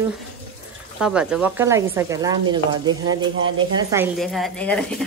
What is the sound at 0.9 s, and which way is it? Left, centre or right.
A woman's voice, centre.